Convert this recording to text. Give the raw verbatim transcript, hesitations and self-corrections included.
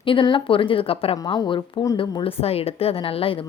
இதெல்லாம் பொரிஞ்சதுக்கப்புறமா ஒரு பூண்டு முழுசாக எடுத்து அதை நல்லா இது.